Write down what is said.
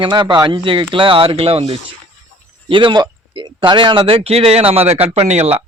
இப்போ 5 kilo 6 kilo வந்துச்சு. இது தழையானது கீழேயே நம்ம அதை கட் பண்ணிக்கலாம்.